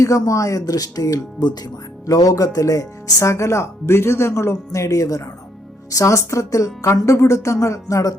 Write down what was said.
ഭൗതികമായ ദൃഷ്ടിയിൽ ബുദ്ധിമാൻ, ലോകത്തിലെ സകല ബിരുദങ്ങളും നേടിയവരാണോ? ശാസ്ത്രത്തിൽ കണ്ടുപിടുത്തങ്ങൾ.